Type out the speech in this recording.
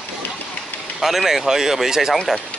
Đứng đây hơi bị say sóng trời.